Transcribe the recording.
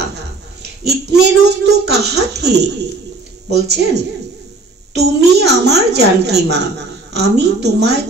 ইতনে রোজ তো কাহা থে? বলছেন, তুমি আমার জানকী মা, আমি তোমায়।